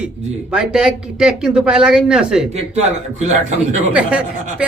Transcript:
জি। ভাই, tag tag কিন্তু পায়ে লাগাই না আছে। কেক তো আর খুলে রাখান দেবো না।